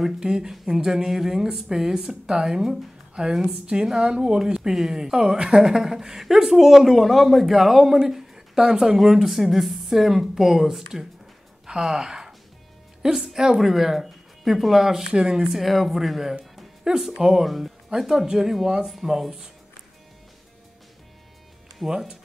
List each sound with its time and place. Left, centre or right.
0.2 s speech: centre
15.4 s speech: centre
21.8 s speech: centre